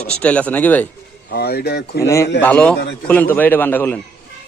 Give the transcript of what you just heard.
Style আছে নাকি ভাই? হ্যাঁ, এটা মানে ভালো খুলেন তো ভাই, এটা বান্ডা খুলেন।